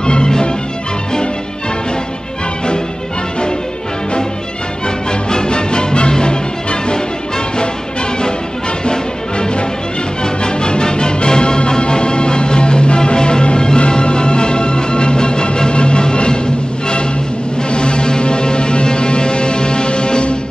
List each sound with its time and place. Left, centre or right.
0.0 s music: left
5.3 s music: left
8.8 s music: left
17.6 s music: left